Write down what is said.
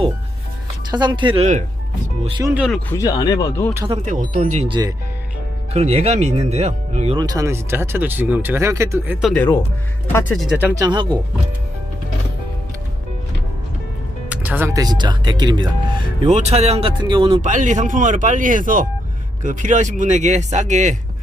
차 상태를 뭐 시운전을 굳이 안 해봐도 차 상태가 어떤지 이제 그런 예감이 있는데요. 이런 차는 진짜 하체도 지금 제가 생각했던 대로 하체 진짜 짱짱하고 차 상태 진짜 대길입니다. 요 차량 같은 경우는 빨리 상품화를 빨리 해서 그 필요하신 분에게 싸게.